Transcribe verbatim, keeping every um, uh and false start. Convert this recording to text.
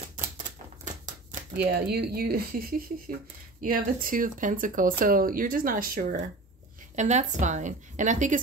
Yeah, you, you, you have the Two of Pentacles, so you're just not sure. And that's fine. And I think it's